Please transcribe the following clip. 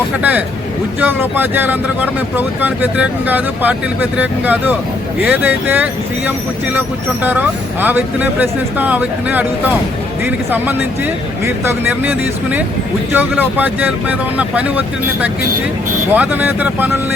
ఒక్కటే, ఉద్యోగులు ఉపాధ్యాయులందరూ కూడా మేము ప్రభుత్వానికి వ్యతిరేకం కాదు, పార్టీలకు వ్యతిరేకం కాదు. ఏదైతే సీఎం కుర్చీలో కూర్చుంటారో ఆ వ్యక్తినే ప్రశ్నిస్తాం, ఆ వ్యక్తినే అడుగుతాం. దీనికి సంబంధించి మీరు తగు నిర్ణయం తీసుకుని ఉద్యోగుల ఉపాధ్యాయుల మీద ఉన్న పని ఒత్తిడిని తగ్గించి బోధనేతర పనుల్ని.